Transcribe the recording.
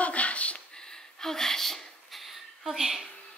Oh gosh. Oh gosh. Okay.